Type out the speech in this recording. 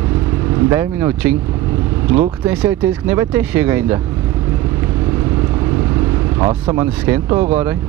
10 minutinhos. Lucas tem certeza que nem vai ter chega ainda. Nossa, mano, esquentou agora, hein?